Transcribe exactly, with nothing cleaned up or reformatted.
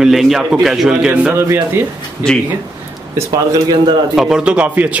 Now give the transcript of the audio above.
मिल जाएंगे आपको कैजुअल के अंदर भी आती है जी, स्पार्कल के अंदर आती है। अपर तो काफी अच्छा।